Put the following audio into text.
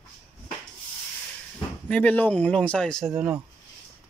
Maybe long, long size, I don't know.